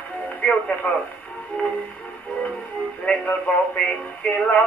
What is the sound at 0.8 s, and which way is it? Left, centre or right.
Speech, left.